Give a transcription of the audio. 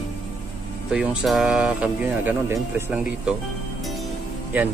Ito yung sa cambio niya, ganun din, press lang dito. Yan.